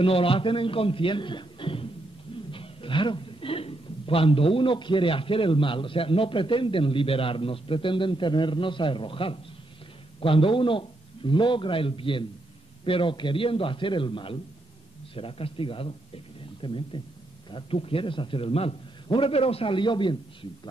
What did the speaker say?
No lo hacen en conciencia. Claro, cuando uno quiere hacer el mal, o sea, no pretenden liberarnos, pretenden tenernos arrojados. Cuando uno logra el bien, pero queriendo hacer el mal, será castigado, evidentemente. Claro, tú quieres hacer el mal. Hombre, pero salió bien. Sí, claro.